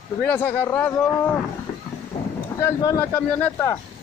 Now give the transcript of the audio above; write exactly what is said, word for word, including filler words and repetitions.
Lo hubieras agarrado. Ya va en la camioneta.